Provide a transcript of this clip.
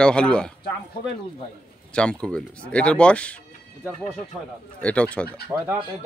এটাও হালুয়া। চাম খুবই লুজ ভাই। চাম খুবই লুজ। এটার বয়স? এটার বয়স 6 দাঁত। এটাও 6 দাঁত। 6 দাঁত। এই।